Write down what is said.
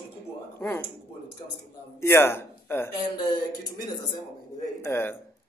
Mkubwa, hakuna mtu mkubwa when it comes to love. And kitu mimi naweza sema, by the way,